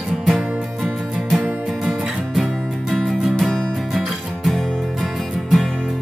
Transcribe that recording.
(no speech)